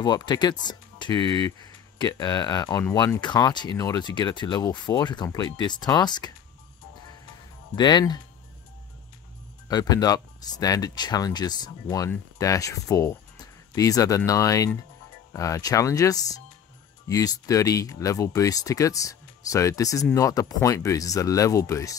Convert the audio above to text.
Level up tickets to get on one cart in order to get it to level 4 to complete this task. Then opened up standard challenges 1-4. These are the 9 challenges. Use 30 level boost tickets. So this is not the point boost, it's a level boost.